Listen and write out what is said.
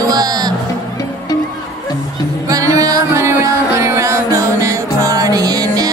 Up. Running around, running around, running around, rolling and partying.